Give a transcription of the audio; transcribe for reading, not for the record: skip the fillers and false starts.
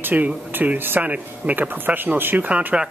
To make a professional shoe contract.